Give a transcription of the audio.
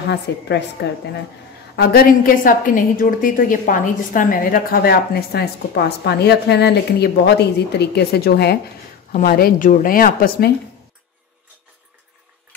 यहाँ से प्रेस कर देना है। अगर इनके आपकी नहीं जुड़ती तो ये पानी जिस तरह मैंने रखा हुआ है आपने इस तरह इसको पास पानी रख लेना है, लेकिन ये बहुत इजी तरीके से जो है हमारे जुड़ रहे हैं आपस में।